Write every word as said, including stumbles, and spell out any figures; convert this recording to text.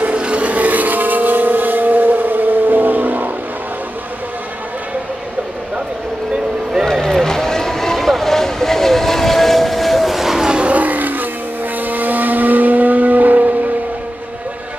ダメージを負っているんですね。今ちょっと。